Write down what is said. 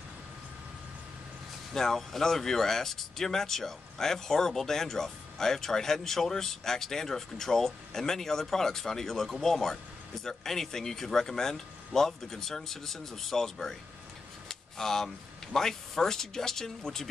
Now, another viewer asks, Dear Matt Show, I have horrible dandruff. I have tried Head & Shoulders, Axe Dandruff Control, and many other products found at your local Walmart. Is there anything you could recommend? Love, the concerned citizens of Salisbury. My first suggestion would